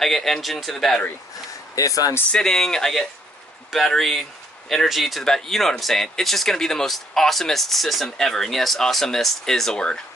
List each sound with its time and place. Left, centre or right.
0.0 s speech: centre
1.8 s speech: left
2.3 s speech: centre